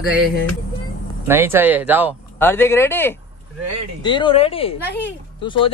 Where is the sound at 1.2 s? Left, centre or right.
Centre.